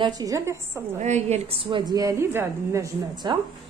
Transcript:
النتيجة اللي حصلت. وها هي الكسوة ديالي بعد ما جمعتها.